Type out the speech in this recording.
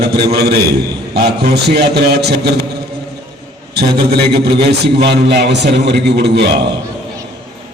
പ്രിയമുള്ളവരെ, ആ ഘോഷയാത്ര ക്ഷേത്രത്തിലേക്ക് പ്രവേശിക്കുവാനുള്ള അവസരം ഒരുക്കി കൊടുക്കുക.